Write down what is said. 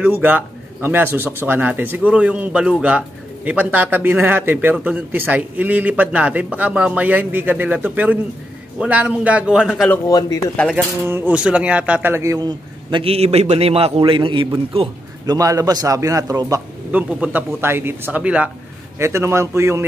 Baluga, mamaya susuksukan natin. Siguro yung baluga, ipantatabi na natin, pero itong tisay, ililipad natin. Baka mamaya hindi kanila to. Pero wala namang gagawa ng kalokohan dito. Talagang uso lang yata talaga yung nag-iiba-iba na yung mga kulay ng ibon ko. Lumalabas, sabi nga, throwback. Doon pupunta po tayo dito sa kabila. Ito naman po yung